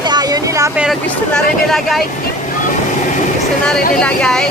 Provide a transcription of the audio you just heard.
Ayaw nila, pero gusto na rin nila, guys. Gusto na rin nila, guys.